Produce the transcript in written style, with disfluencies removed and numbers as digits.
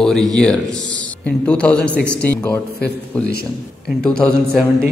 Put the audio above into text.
4 years. In 2016 got 5th position. In 2017